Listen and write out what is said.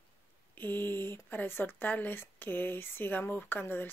Y para exhortarles que sigamos buscando del